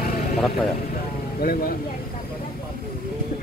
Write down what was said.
Berat Pak ya? Boleh, Pak.